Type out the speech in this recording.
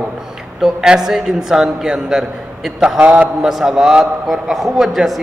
तो ऐसे इंसान के अंदर इत्तेहाद, मसावात और अख़ुव्वत जैसी।